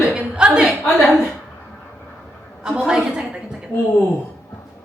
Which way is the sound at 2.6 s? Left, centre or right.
Centre.